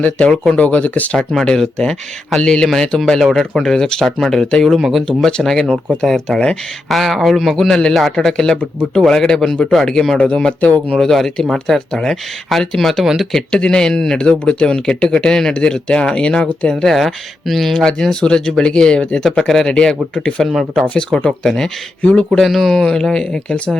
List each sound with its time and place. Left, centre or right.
0.0 s speech: centre
1.1 s speech: centre
4.8 s speech: centre
5.0 s speech: centre
6.8 s speech: centre
16.9 s speech: centre
20.5 s speech: centre
21.2 s speech: centre
22.4 s speech: centre